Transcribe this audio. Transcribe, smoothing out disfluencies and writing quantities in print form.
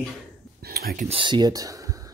I can see it.